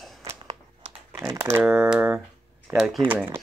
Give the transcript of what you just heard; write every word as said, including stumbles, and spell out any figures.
I think they're, yeah, the key rings.